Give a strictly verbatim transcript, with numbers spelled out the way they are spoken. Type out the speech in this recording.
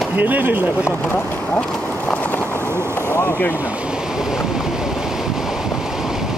ಏನೇನಿಲ್ಲ. ಅದಕ್ಕೆ ಹೇಳಿದ್ದು ನಾನು.